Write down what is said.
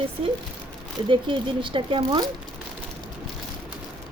দেখি এই জিনিসটা কেমন।